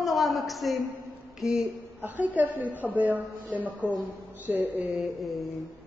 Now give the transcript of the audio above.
נורא מקסים, כי הכי כיף להתחבר למקום.